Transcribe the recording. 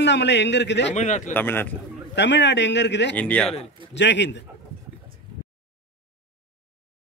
திருவண்ணாமலை எங்க இருக்குது? தமிழ்நாட்டில். தமிழ்நாடு எங்க இருக்குது? இந்தியா. ஜெய்ஹிந்த்.